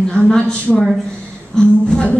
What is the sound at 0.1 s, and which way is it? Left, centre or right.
A woman's voice, centre.